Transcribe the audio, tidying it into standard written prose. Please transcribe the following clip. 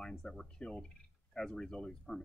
Lions that were killed as a result of these permits.